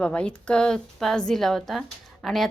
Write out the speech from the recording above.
बाबा, इतकं त्रास दिला होता. आणि.